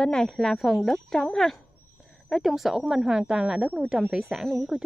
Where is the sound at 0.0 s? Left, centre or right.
Centre.